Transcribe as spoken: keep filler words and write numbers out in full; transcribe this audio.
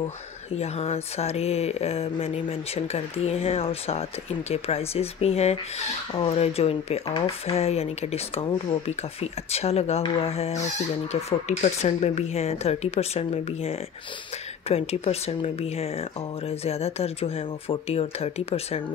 यहाँ सारे आ, मैंने मेंशन कर दिए हैं और साथ इनके प्राइसेस भी हैं और जो इन पे ऑफ़ है, यानी कि डिस्काउंट, वो भी काफ़ी अच्छा लगा हुआ है, यानी कि फोर्टी परसेंट में भी हैं, थर्टी परसेंट में भी हैं, ट्वेंटी परसेंट में भी हैं और ज़्यादातर जो हैं वो फोर्टी और थर्टी परसेंट।